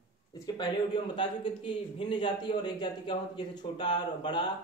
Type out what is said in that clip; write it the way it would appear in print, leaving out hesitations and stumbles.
इसके पहले वीडियो में बता चुके थे कि भिन्न जाति और एक जाति क्या होती है, जैसे छोटा और बड़ा।